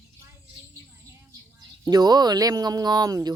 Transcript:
โย เล็มงอมๆ อยู่